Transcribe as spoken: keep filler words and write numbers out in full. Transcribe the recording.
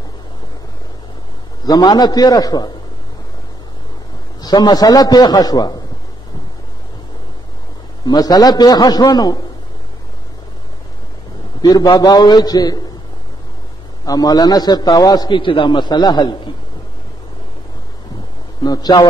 زمانه تیره شوه، څه مسله پېښه شوه، مسله پېښه شوه. نو پیر بابا وویل چې مولانا صاحب ته اواز کړي چې دا مسله حل کړي. نو چا.